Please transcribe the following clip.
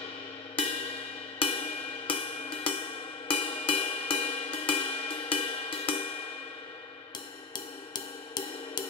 (no speech)